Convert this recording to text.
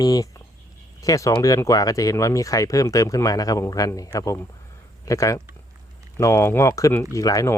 มี แค่2 เดือนกว่าก็จะเห็นว่ามีไข่เพิ่มเติมขึ้นมานะครับผมทุกท่านนี่ครับผม แล้วก็ หน่องอกขึ้นอีกหลายหน่อ